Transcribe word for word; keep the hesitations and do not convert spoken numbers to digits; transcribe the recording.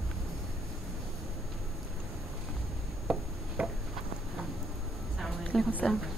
عليكم السلام.